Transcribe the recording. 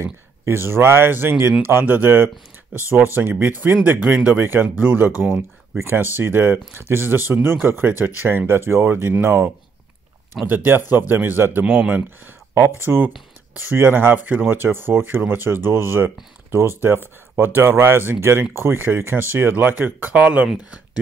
Is rising in under the Svartsengi between the Grindavik and Blue Lagoon. We can see this is the Sundhnúka crater chain that we already know. The depth of them is at the moment up to 3.5 kilometers, 4 kilometers, those depth, but they're rising, getting quicker. You can see it like a column.